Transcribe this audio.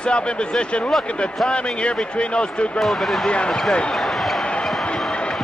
In position. Look at the timing here between those two girls at Indiana State.